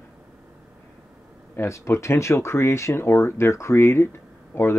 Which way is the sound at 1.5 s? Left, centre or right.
Left.